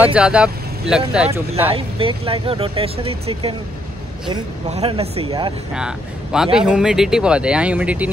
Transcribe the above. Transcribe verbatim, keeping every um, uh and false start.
बहुत ज़्यादा लगता है, चुभता है। Life bake like a rotisserie chicken in Varanasi यार। हाँ, वहाँ पे ह्यूमिडिटी बहुत है, यहाँ ह्यूमिडिटी।